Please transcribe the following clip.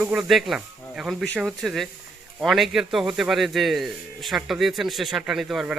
গরুগুলো দেখলাম। এখন বিষয় হচ্ছে যে অনেকের তো হতে পারে যে সারটা দিয়েছেন সে সারটা নিতে পারবে না।